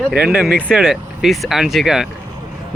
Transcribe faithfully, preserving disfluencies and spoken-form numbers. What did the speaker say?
ரெண்டு mixed fish and chicken.